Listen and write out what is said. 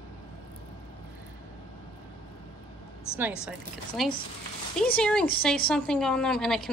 It's nice. I think it's nice. These earrings say something on them, and I can